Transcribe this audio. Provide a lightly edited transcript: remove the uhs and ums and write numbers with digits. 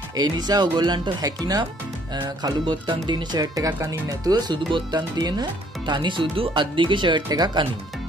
ඒ නිසා ඔයගොල්ලන්ට හැකිනම් කළු බොත්තම් තියෙන ෂර්ට් එකක් අඳින්න නැතුව සුදු බොත්තම් තියෙන තනි සුදු අත්දිග ෂර්ට් එකක් අඳින්න.